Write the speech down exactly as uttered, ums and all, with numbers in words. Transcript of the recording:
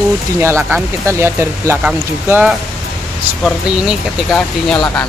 Dinyalakan, kita lihat dari belakang juga seperti ini ketika dinyalakan.